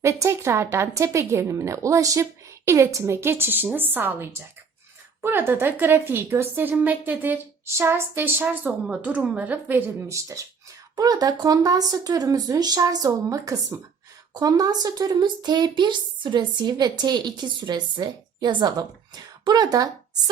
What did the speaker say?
Ve tekrardan tepe gerilimine ulaşıp iletime geçişini sağlayacak. Burada da grafiği gösterilmektedir. Şarj deşarj olma durumları verilmiştir. Burada kondansatörümüzün şarj olma kısmı. Kondansatörümüz T1 süresi ve T2 süresi yazalım. Burada